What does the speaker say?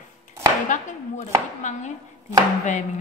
Tây Bắc ấy, mua được ít măng ấy thì mình về mình.